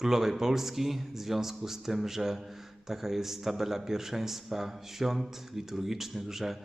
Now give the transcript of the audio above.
Królowej Polski, w związku z tym, że taka jest tabela pierwszeństwa świąt liturgicznych, że